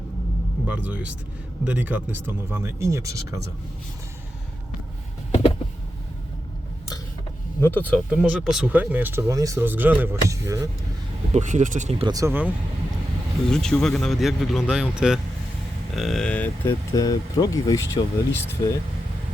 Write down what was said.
Bardzo jest delikatny, stonowany i nie przeszkadza. No to co? To może posłuchajmy jeszcze, bo on jest rozgrzany właściwie, bo chwilę wcześniej pracował. Zwróćcie uwagę nawet, jak wyglądają te progi wejściowe, listwy.